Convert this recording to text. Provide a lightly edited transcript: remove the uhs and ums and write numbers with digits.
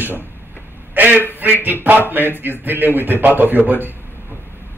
Every department is dealing with a part of your body.